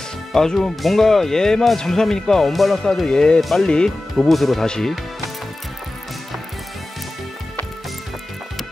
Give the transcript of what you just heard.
아주 뭔가 얘만 잠수함이니까 언밸런스하죠. 얘 빨리 로봇으로 다시.